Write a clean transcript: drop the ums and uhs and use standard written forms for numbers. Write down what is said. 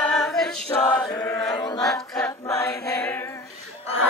Savage daughter, I will not cut my hair.